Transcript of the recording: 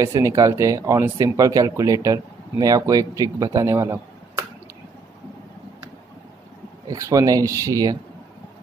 कैसे निकालते हैं on simple calculator, मैं आपको एक ट्रिक बताने वाला हूँ। एक्सपोनेंशियल।